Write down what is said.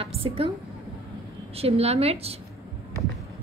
Capsicum, Shimla मिर्च।